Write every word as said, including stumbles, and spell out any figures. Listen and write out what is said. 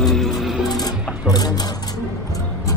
Aktor yan.